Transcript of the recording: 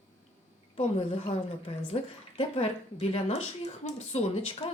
Помили гарно пензлик. Тепер біля нашої сонечка.